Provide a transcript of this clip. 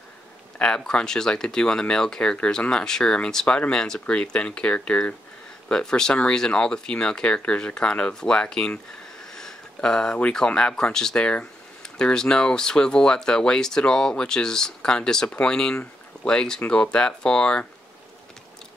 Ab crunches like they do on the male characters. I'm not sure. I mean, Spider-Man's a pretty thin character, but for some reason all the female characters are kind of lacking, what do you call them, ab crunches there. There is no swivel at the waist at all, which is kind of disappointing. Legs can go up that far.